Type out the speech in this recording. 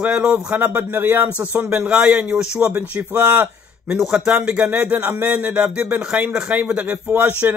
ישראלוב, חנה בת מרים, ששון בן ראיין, יהושע בן שפרה, מנוחתם בגן עדן, אמן. להבדיל בין חיים לחיים ולרפואה.